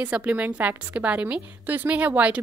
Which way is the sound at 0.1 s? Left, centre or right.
Centre.